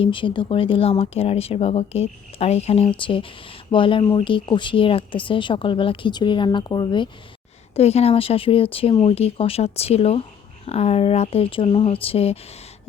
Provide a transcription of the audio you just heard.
ডিম সেদ্ধ করে দিল আমাকে আর আরিশের বাবাকে। আর এখানে হচ্ছে ব্রয়লার মুরগি কষিয়ে রাখতেছে, সকালবেলা খিচুড়ি রান্না করবে। তো এখানে আমার শাশুড়ি হচ্ছে মুরগি কষাচ্ছিল, আর রাতের জন্য হচ্ছে।